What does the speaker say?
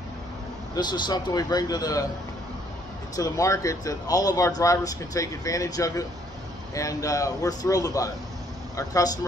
This is something we bring to the market that all of our drivers can take advantage of it, and we're thrilled about it. Our customer.